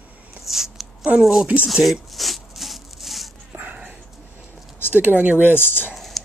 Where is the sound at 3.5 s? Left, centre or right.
Right.